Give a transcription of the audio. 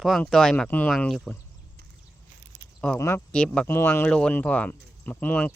พ่องตอยหมักม่วงอยู่พุ่น ออกมาเก็บบักม่วงโลนพร้อมบักม่วง